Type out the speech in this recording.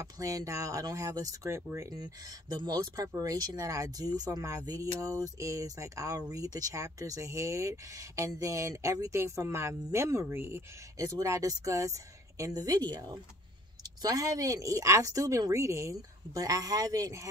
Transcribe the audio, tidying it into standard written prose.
Planned out. I don't have a script written. The most preparation that I do for my videos is like I'll read the chapters ahead, and then everything from my memory is what I discuss in the video. So I've still been reading, but I haven't.